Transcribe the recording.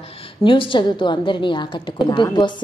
News చదువుతూ అందరినీ ఆకట్టుకున్న బిగ్ బాస్.